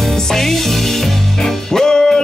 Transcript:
See? World.